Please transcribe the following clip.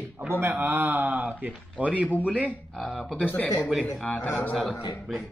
Abang main, okey. Ori pun boleh, photostat pun boleh. Tak ada masalah. Okey, boleh.